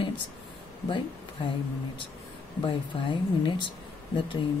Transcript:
By 5 minutes. By 5 minutes the train.